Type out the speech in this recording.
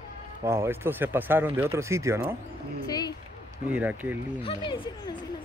Wow, estos se pasaron de otro sitio, ¿no? Sí. Mira, qué lindo.